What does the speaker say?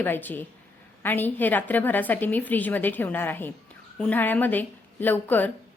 ठेवायची आणि हे रात्रभरासाठी मी फ्रीजमध्ये ठेवणार आहे. उन्हाळ्यामध्ये लवकर.